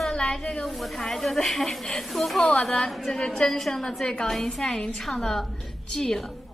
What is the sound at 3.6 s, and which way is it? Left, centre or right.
A woman's voice, centre.